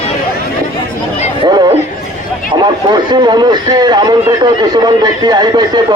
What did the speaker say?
Hello', আমাৰ পশ্চিম সমষ্টিৰ আমন্ত্ৰিত কিছুমান ব্যক্তি আহি পাইছে।